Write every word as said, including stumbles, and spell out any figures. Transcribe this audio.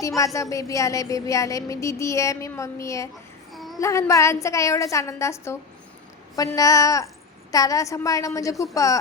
ती माझा बेबी आलाय, बेबी आलाय, मी दीदी आहे, मी मम्मी आहे. लहान बाळांचा काय एवढाच आनंद असतो, पण त्याला सांभाळणं म्हणजे खूप.